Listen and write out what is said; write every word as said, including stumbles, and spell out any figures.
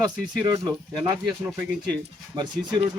CC రోడ్లు ఎన్ఆర్జీఎస్ను ఉపయోగించి మరి సీసీ రోడ్లు.